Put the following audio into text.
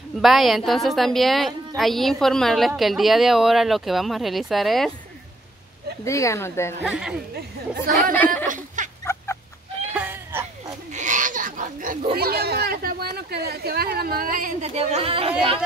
Vaya, entonces también allí informarles que el día de ahora lo que vamos a realizar es... Díganos, Denny. Sí, mi amor, está bueno que baje la magalla antes de hablar.